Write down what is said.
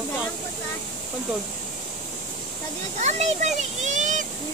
Saan doon? Sabi na may maliit!